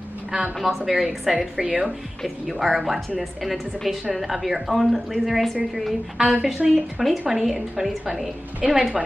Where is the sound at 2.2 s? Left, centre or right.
Centre.